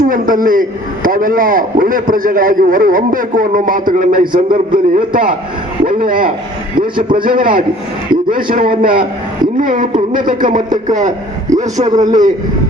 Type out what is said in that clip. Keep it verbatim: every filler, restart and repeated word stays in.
ಅಂತಲ್ಲಿ ತಾವೆಲ್ಲ ಒಳ್ಳೆಯ ಪ್ರಜೆಗಳಾಗಿ ಹೊರ ಹೊಮ್ಮಬೇಕು ಅನ್ನೋ ಮಾತುಗಳನ್ನ ಈ ಸಂದರ್ಭದಲ್ಲಿ ಹೇಳ್ತಾ, ಒಳ್ಳೆಯ ದೇಶ ಪ್ರಜೆಗಳಾಗಿ ಈ ದೇಶವನ್ನ ಇನ್ನೂ ಉನ್ನತಕ್ಕೆ ಮಟ್ಟಕ್ಕೆ ಏರಿಸೋದ್ರಲ್ಲಿ.